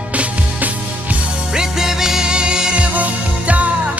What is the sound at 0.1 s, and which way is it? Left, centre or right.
Music, right.